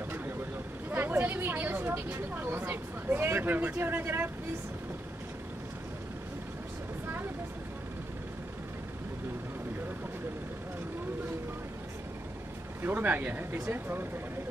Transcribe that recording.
Actually video shooting, you have to close it first. भैया एक minute नीचे होना जरा प्लीज। रोड में आ गया है कैसे?